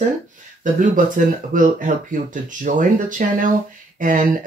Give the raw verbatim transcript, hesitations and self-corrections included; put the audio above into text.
The blue button will help you to join the channel and